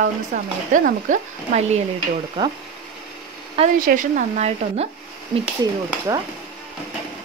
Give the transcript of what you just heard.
ആവുന്ന സമയത്ത് നമുക്ക് മല്ലിയില ഇട്ട് കൊടുക്കാം. അതിനുശേഷം നന്നായിട്ടൊന്ന് മിക്സ് ചെയ്ത് കൊടുക്കുക.